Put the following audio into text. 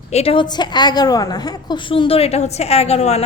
এটা হচ্ছে 11 আনা। হ্যাঁ, খুব সুন্দর। এটা হচ্ছে 11 আনা।